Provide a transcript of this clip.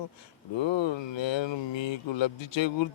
ఇప్పుడు నేను మీకు లబ్ధి చేకూరు.